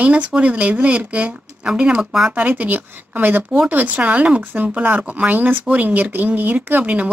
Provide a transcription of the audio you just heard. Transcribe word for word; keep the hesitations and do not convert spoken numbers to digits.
Minus four இதில் எதில் இருக்குது அப்படின்னு நமக்கு பார்த்தாலே தெரியும். நம்ம இதை போட்டு வச்சிட்டனால நமக்கு சிம்பிளாக இருக்கும். மைனஸ் ஃபோர் இங்கே இருக்குது, இங்கே இருக்குது அப்படின்னும்.